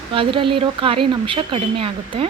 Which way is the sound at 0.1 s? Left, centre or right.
Centre.